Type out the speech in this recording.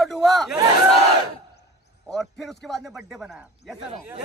हुआ? और फिर उसके बाद में बर्थडे बनाया। Yes sir.